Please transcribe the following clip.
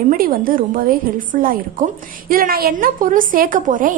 Remedy வந்து ரொம்பவே ஹெல்ப்ஃபுல்லாக இருக்கும். இதில் நான் என்ன பொருள் சேர்க்க போகிறேன்,